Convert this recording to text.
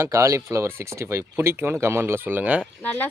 Cauliflower 65 பிடிக்கும்னு கமெண்டில் சொல்லுங்கள். நல்லா.